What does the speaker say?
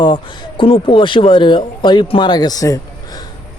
কোনো প্রবাসী বাইরে ওয়াইফ মারা গেছে।